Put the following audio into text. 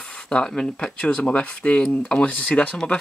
That many pictures of my birthday, and I wanted to see this on my birthday.